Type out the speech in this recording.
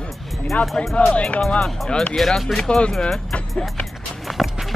That was pretty close, I ain't gonna lie. Yeah, that was pretty close, man.